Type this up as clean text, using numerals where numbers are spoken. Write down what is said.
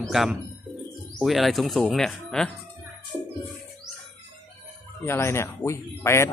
กำ อุ้ยอะไรสูงๆเนี่ยฮะ นี่อะไรเนี่ยอุ้ยเป็ด